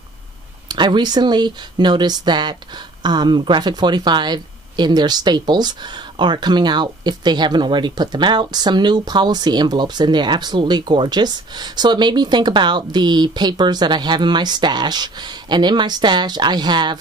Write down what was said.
I recently noticed that Graphic 45 in their staples are coming out, if they haven't already put them out, some new policy envelopes, and they're absolutely gorgeous. So it made me think about the papers that I have in my stash. And in my stash, I have